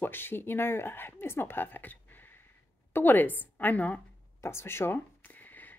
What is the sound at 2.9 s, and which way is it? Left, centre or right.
A woman's voice, left.